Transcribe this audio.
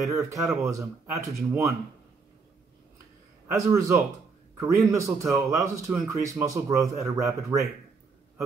Of catabolism, Atrogin 1. As a result, Korean mistletoe allows us to increase muscle growth at a rapid rate. A